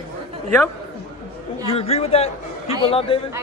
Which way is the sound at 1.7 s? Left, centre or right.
Centre.